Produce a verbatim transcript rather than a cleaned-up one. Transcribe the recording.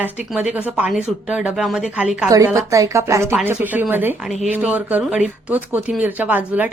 प्लास्टिकमध्ये कसं पाणी सुटतं, डब्यामध्ये खाली कढीपत्ता एका प्लास्टिकच्या पिशवीमध्ये आणि हे स्टोअर करून कढी तोच कोथिंबीरच्या बाजूला.